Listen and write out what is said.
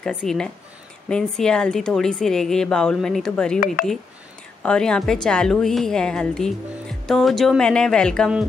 का सीन है। मीन्स ये हल्दी थोड़ी सी रह गई है बाउल में, नहीं तो भरी हुई थी। और यहाँ पे चालू ही है हल्दी। तो जो मैंने welcome.